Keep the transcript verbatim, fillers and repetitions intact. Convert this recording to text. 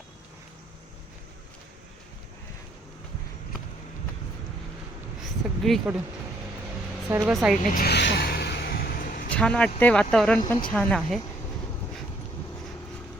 सगळीकडून सर्व साईडने छान छान वाटते, वातावरण पण छान आहे.